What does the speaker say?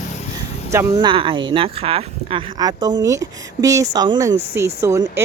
จำหน่ายนะคะอ่ะตรงนี้ B2140.